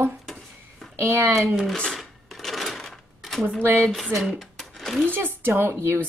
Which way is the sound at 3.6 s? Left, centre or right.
Right.